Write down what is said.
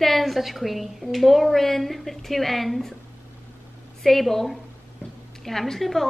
Then such a queenie. Lauren with 2 N's. Sable. Yeah, I'm just gonna put